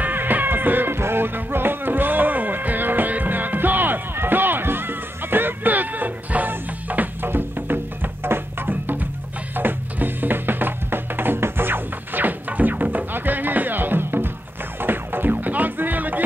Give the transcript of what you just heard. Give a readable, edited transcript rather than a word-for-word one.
I said rolling, rolling, rolling with air right now. Time, I get this. I can't hear y'all. Oxy Hill again.